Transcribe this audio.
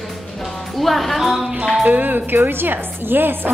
우아함. 오, gorgeous. Yes.